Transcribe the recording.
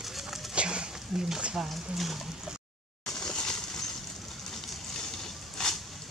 មានស្វាយទៅ។